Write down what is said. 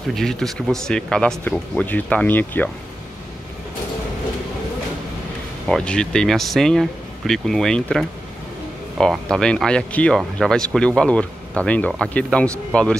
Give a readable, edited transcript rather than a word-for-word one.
Dígitos que você cadastrou. Vou digitar a minha aqui, ó. Ó, digitei minha senha, clico no Entra. Ó, tá vendo? Aí aqui, ó, já vai escolher o valor, tá vendo? Aqui ele dá uns valores.